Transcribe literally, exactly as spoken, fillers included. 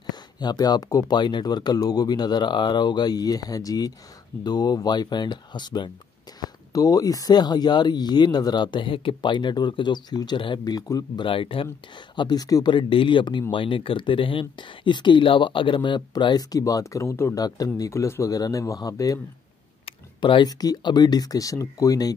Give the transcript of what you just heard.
यहाँ पे आपको पाई नेटवर्क का लोगो भी नज़र आ रहा होगा। ये हैं जी दो wife and husband. तो इससे यार ये नज़र आता है कि पाई नेटवर्क का जो फ्यूचर है बिल्कुल ब्राइट है। आप इसके ऊपर डेली अपनी माइनिंग करते रहें। इसके अलावा अगर मैं प्राइस की बात करूं तो डॉक्टर निकोलस वगैरह ने वहां पे प्राइस की अभी डिस्कशन कोई नहीं।